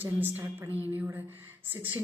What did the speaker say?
Channel start பண்ணி என்னையோட 16.